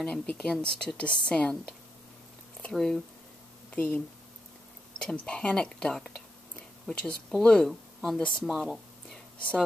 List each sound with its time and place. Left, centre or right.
0.0 s speech: centre
2.7 s speech: centre
3.7 s speech: left
5.0 s speech: centre
8.5 s speech: centre